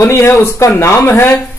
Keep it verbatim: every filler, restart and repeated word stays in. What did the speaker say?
बनी है उसका नाम है।